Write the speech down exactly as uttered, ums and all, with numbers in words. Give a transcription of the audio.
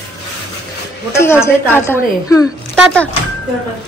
ঠিক আছে, তারপরে। হুম, টাটা।